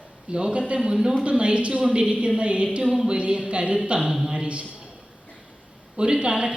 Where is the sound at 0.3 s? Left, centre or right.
Right.